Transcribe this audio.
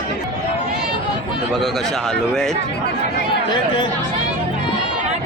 हे बघा कशा हलवे आहेत.